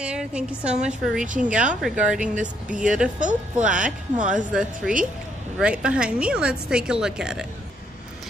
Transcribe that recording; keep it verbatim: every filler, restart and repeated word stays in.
Thank you so much for reaching out regarding this beautiful black Mazda three right behind me. Let's take a look at it.